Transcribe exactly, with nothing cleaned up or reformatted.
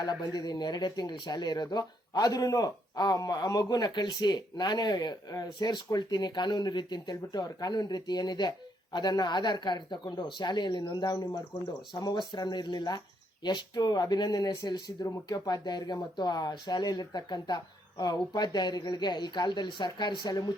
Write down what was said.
ಬಂದಿದೆ, ಇನ್ನು ಎರಡೇ ತಿಂಗಳು ಶಾಲೆ ಇರೋದು. ಆದ್ರೂ ಆ ಮ- ಆ ಮಗುನ ಕಳಿಸಿ, ನಾನೇ ಆ, ಸೇರಿಸ್ಕೊಳ್ತೀನಿ ಕಾನೂನು ರೀತಿ ಅಂತ ಹೇಳ್ಬಿಟ್ಟು, ಅವ್ರ ಕಾನೂನು ರೀತಿ ಏನಿದೆ ಅದನ್ನು ಆಧಾರ್ ಕಾರ್ಡ್ ತಗೊಂಡು ಶಾಲೆಯಲ್ಲಿ ನೋಂದಾವಣಿ ಮಾಡಿಕೊಂಡು, ಸಮವಸ್ತ್ರನೂ ಇರಲಿಲ್ಲ. ಎಷ್ಟು ಅಭಿನಂದನೆ ಸಲ್ಲಿಸಿದ್ರು ಮುಖ್ಯೋಪಾಧ್ಯಾಯರಿಗೆ ಮತ್ತು ಆ ಶಾಲೆಯಲ್ಲಿರ್ತಕ್ಕಂಥ ಆ, ಉಪಾಧ್ಯಾಯರುಗಳಿಗೆ. ಈ ಕಾಲದಲ್ಲಿ ಸರ್ಕಾರಿ ಶಾಲೆ ಮುಚ್ಚ.